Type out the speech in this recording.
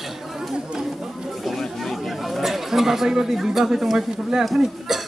Thani bachai rodi, bui bachai tongbai phi khle, thani.